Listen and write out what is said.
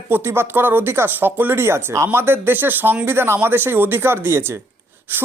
প্রতিবাদ করার অধিকার সকলেরই আছে। আমাদের দেশের সংবিধান আমাদের সেই অধিকার দিয়েছে।